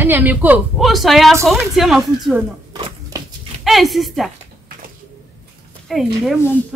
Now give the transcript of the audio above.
Ɛnea mekɔ. Wosɔre akɔ, wontie m'afotuo no. Ei sister. Ei, ndɛ mmom.